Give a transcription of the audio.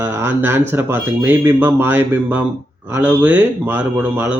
அந்த ஆன்சரை பார்த்துங்க. மெய்பிம்பம் மாயபிம்பம் அளவு மாறுபடும், அளவு.